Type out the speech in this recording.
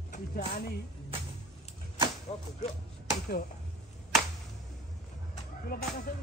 Ijakane. Oh, duduk. Duduk. Kula pakai.